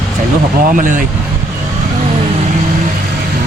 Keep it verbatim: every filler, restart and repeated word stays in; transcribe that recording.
ใส่รถหกล้อมาเลย อืม